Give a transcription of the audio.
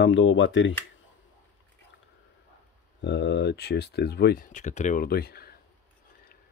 Am două baterii. Ce sunteți voi? Că 3 ori 2.